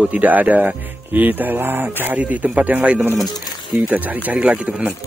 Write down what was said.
Tidak ada. Kita lah cari di tempat yang lain teman-teman. Kita cari-cari lagi teman-teman.